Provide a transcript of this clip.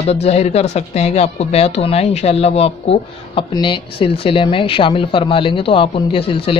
ज़ाहिर कर सकते हैं कि आपको बैत होना है, इंशाअल्लाह वो आपको अपने सिलसिले में शामिल फरमा लेंगे, तो आप उनके सिलसिले।